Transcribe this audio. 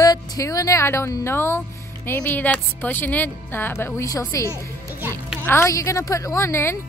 Put two in there. I don't know. Maybe that's pushing it, but we shall see. Oh, you're gonna put one in.